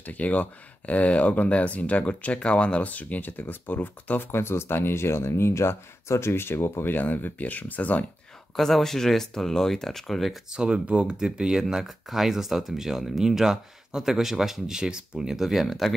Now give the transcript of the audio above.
Takiego, oglądając Ninjago, czekała na rozstrzygnięcie tego sporu, kto w końcu zostanie zielonym ninja, co oczywiście było powiedziane w pierwszym sezonie. Okazało się, że jest to Lloyd, aczkolwiek co by było, gdyby jednak Kai został tym zielonym ninja, no tego się właśnie dzisiaj wspólnie dowiemy. Tak.